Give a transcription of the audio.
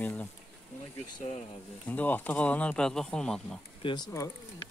Bildim. Ona göstərər abi. İndi altda qalanlar bədbəxt olmadı mı? Biraz.